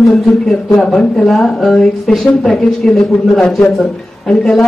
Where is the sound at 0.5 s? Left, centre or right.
Centre.